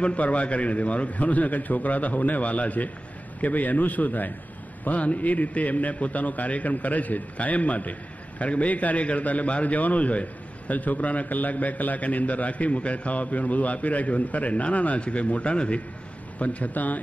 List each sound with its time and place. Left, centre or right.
0.0 s a man's voice: left